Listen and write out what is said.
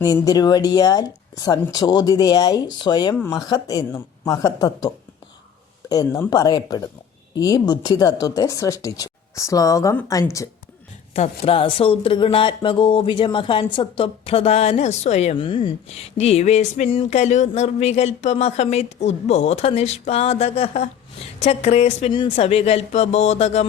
നിന്തിരുവടിയാൽ സംചോദിതയായി സ്വയം മഹത് എന്നും മഹത്തത്വം എന്നും പറയപ്പെടുന്നു. ഈ ബുദ്ധിതത്വത്തെ സൃഷ്ടിച്ചു. ശ്ലോകം 5. തത്രാസൗ ത്രിഗുണാത്മകോപി ച മഹാൻ സത്വപ്രധാന സ്വയം ജീവേസ്മിൻ ഖലു നിർവികൽപമഹമിത് ഉദ്ബോധ നിഷ്പാദകഃ ചക്രേസ്മിൻ സവികൽപബോധകം.